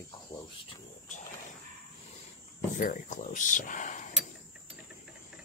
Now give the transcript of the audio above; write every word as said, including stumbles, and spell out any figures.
Close to it. Very close.